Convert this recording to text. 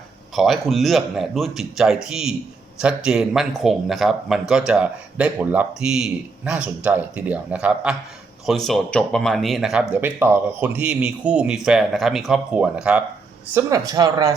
ขอให้คุณเลือกเนี่ยด้วยจิตใจที่ชัดเจนมั่นคงนะครับ มันก็จะได้ผลลัพธ์ที่น่าสนใจทีเดียวนะครับอ่ะคนโสดจบประมาณนี้นะครับ เดี๋ยวไปต่อกับคนที่มีคู่มีแฟนนะครับ มีครอบครัวนะครับสำหรับชาวรา